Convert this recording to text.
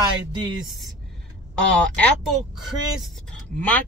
This apple crisp.